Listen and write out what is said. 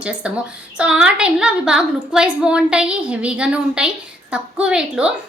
చేస్తాము. సో ఆ టైంలో అవి బాగా లుక్ వైజ్ బాగుంటాయి, హెవీగానే ఉంటాయి, తక్కువ వెయిట్లో.